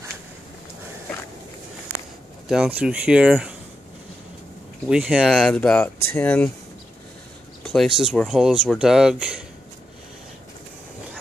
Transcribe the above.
Down through here, we had about 10 places where holes were dug.